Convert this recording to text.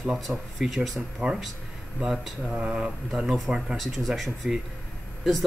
Lots of features and perks, but the no foreign currency transaction fee is the